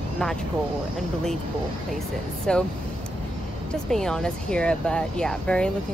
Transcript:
Magical, unbelievable places. So just being honest here, but yeah, very looking